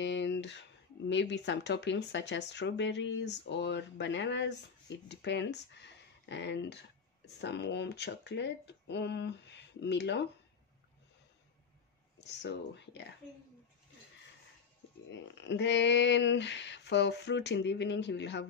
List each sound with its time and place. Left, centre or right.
0.0 s speech: left
12.2 s speech: left
15.0 s speech: left